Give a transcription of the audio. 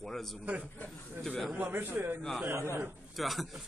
活着中国的，对不对？我们是啊，对吧？